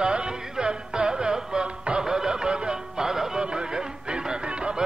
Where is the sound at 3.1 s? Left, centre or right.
Centre.